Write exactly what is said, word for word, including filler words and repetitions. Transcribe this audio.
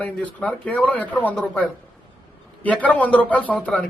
తీసుకున్నారు. కేవలం ఎకరం వంద రూపాయలు, ఎకరం వంద రూపాయలు సంవత్సరానికి.